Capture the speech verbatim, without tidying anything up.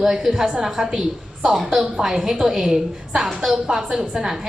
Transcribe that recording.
เลยคือทัศนคติ สอง เติมไฟให้ตัวเอง สาม เติมความสนุกสนานให้